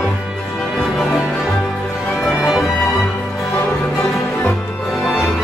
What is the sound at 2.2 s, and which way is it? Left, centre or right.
Music, centre.